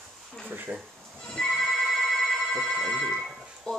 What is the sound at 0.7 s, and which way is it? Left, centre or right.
Speech, right.